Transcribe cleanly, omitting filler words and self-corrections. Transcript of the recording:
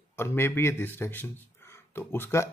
और may be ये this direction, तो उसका।